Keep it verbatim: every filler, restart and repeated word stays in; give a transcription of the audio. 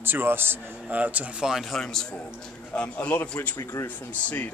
to us uh, to find homes for. Um, a lot of which we grew from seed.